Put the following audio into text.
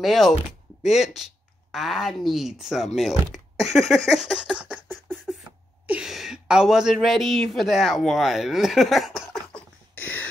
Milk, bitch. I need some milk. I wasn't ready for that one.